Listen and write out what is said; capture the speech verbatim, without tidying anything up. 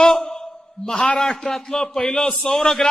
महाराष्ट्रातलं पहिलं सौर.